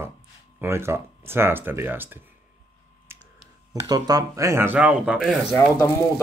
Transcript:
Aika säästeliäästi. Mutta eihän se auta muuta.